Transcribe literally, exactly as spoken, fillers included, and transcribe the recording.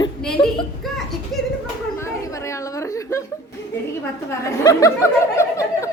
ഇക്ക ഇക്ക ഇതിന് പങ്കുണ്ട്. പറയാനുള്ള പറഞ്ഞു. എനിക്ക് പത്ത് പറയാം.